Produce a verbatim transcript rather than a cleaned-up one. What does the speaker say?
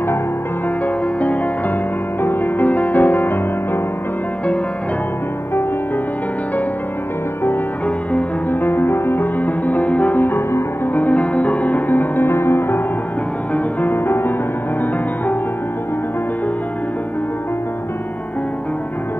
(no speech)